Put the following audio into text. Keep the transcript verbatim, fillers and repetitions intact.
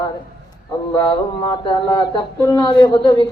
اللهم لا تقتلنا بغضبك.